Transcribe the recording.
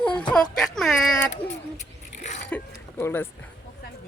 ครกจักบาท ครกละ